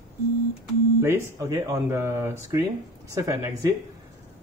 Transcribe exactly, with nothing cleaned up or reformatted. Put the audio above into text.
Place, okay, on the screen, save and exit.